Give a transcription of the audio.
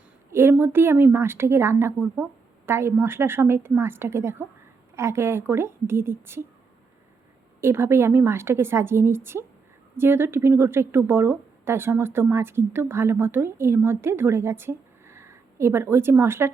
এর মধ্যেই আমি মাছটাকে রান্না করব, তাই মশলা সমেত মাছটাকে দেখো একে একে করে দিয়ে দিচ্ছি। এভাবেই আমি মাছটাকে সাজিয়ে নিচ্ছি। যেহেতু টিফিন কৌটোটা একটু বড়, তাই সমস্ত মাছ কিন্তু ভালো মতোই এর মধ্যে ধরে গেছে। এবার ওই যে মশলাটা।